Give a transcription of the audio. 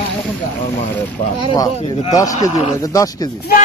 এটা 10 কেজি, এটা 10 কেজি।